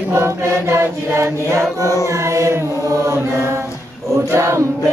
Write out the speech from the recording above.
Usipompenda jirani yako unayemuona, utampenda.